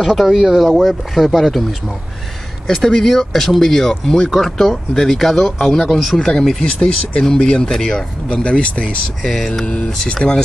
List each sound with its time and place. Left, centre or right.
0.0 s speech: centre
5.7 s speech: centre
9.2 s speech: centre
10.1 s speech: centre